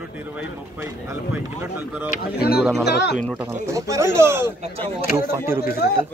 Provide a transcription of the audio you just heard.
20, 30, 40, 240 240, 240 rupees rate.